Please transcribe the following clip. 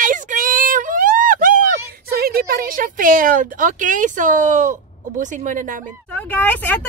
Ice cream! Woo! So, hindi pa rin siya failed. Okay, so, ubusin muna namin. So, guys, eto.